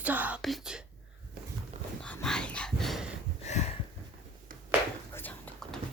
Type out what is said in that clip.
Zrobić. Normalnie. Chciałem tylko.